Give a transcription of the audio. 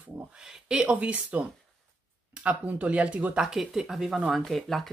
Profumo. E ho visto appunto lì al Tigotà che avevano anche la